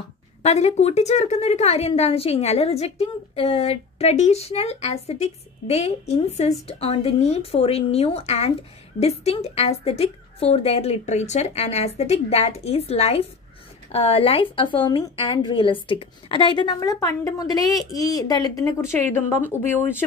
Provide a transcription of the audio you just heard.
അപ്പം അതിൽ കൂട്ടിച്ചേർക്കുന്ന ഒരു കാര്യം എന്താണെന്ന് വെച്ച് കഴിഞ്ഞാൽ, rejecting traditional aesthetics, they insist on the need for a new and distinct aesthetic for their literature, and aesthetic that is life affirming and realistic. അതായത് നമ്മൾ പണ്ട് മുതലേ ഈ ദളിത്തിനെ കുറിച്ച് എഴുതുമ്പം ഉപയോഗിച്ച്